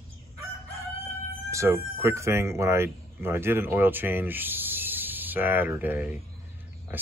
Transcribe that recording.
So quick thing, when I did an oil change Saturday, I